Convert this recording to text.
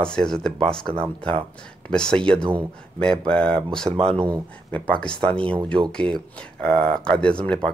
से हज़रत अब्बास का नाम था। मैं सैयद हूँ, मैं मुसलमान हूँ, मैं पाकिस्तानी हूँ, जो कि क़ायद आज़म ने।